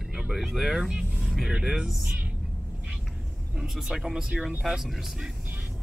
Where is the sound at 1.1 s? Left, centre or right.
Centre.